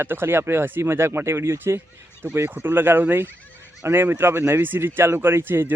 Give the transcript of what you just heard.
આ તો ખાલી આપણે હસી મજાક માટે વિડીયો છે, તો કોઈ ખોટું લગાડવું નહીં. અને મિત્રો, આપણે નવી સિરીઝ ચાલુ કરી છે.